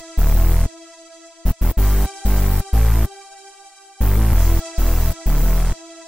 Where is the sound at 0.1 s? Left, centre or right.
Centre.